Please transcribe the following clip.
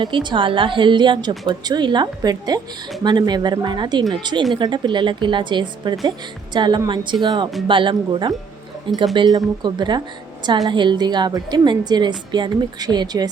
చాలా హెల్దీ అని చెప్పొచ్చు. ఇలా పెడితే మనం ఎవరమైనా తినొచ్చు. ఎందుకంటే పిల్లలకి ఇలా చేసి పెడితే చాలా మంచిగా బలం కూడా. ఇంకా బెల్లము కొబ్బరి చాలా హెల్దీ కాబట్టి మంచి రెసిపీ అని మీకు షేర్ చేస్తాను.